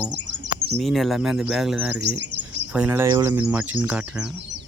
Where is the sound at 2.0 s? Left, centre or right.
Right.